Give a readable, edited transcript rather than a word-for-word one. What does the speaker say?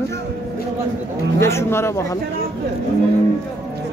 Bir de şunlara bakalım.